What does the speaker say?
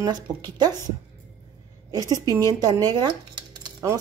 Unas poquitas. Esta es pimienta negra. Vamos